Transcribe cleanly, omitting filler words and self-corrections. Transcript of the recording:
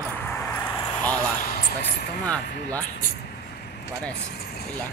Ó lá, parece que tem um navio lá. Parece, sei lá.